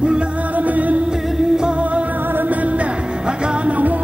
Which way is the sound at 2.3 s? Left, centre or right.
Right.